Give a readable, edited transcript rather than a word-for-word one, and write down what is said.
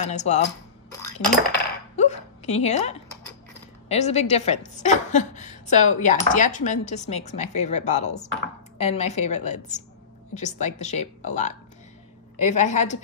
As well. Can you hear that? There's a big difference. So yeah, DeAtramentis makes my favorite bottles and my favorite lids. I just like the shape a lot. If I had to